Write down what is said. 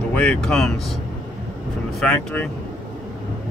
The way it comes from the factory.